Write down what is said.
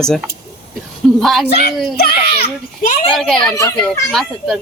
আছে। তরকারি রান্তাছে, মাছের তরকারি।